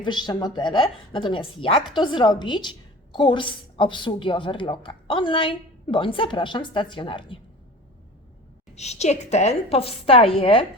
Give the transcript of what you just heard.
Najwyższe modele. Natomiast jak to zrobić? Kurs obsługi overlocka online, bądź zapraszam stacjonarnie. Ścieg ten powstaje.